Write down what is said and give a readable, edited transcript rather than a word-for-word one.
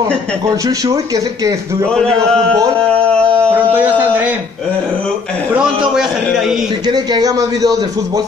Con Shushui, que es el que estudió conmigo fútbol. Pronto ya saldré. Pronto voy a salir ahí. Si quieren que haya más videos del fútbol,